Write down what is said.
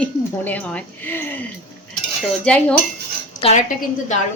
মনে হয়। তো যাই হোক, কালারটা কিন্তু দারুণ।